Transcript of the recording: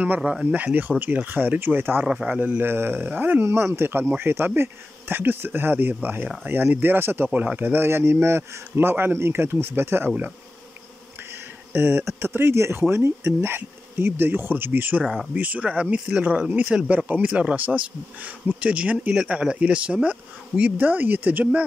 مرة النحل يخرج إلى الخارج ويتعرف على المنطقة المحيطة به تحدث هذه الظاهرة. يعني الدراسة تقول هكذا، يعني ما الله أعلم إن كانت مثبتة أو لا. التطريد يا إخواني، النحل يبدأ يخرج بسرعة بسرعة مثل البرق أو مثل الرصاص، متجها إلى الأعلى إلى السماء، ويبدأ يتجمع.